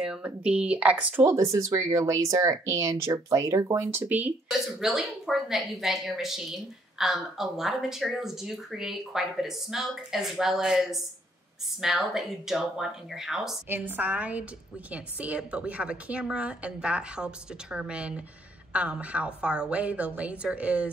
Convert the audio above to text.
The xTool, this is where your laser and your blade are going to be. It's really important that you vent your machine. A lot of materials do create quite a bit of smoke as well as smell that you don't want in your house. Inside, we can't see it, but we have a camera and that helps determine how far away the laser is.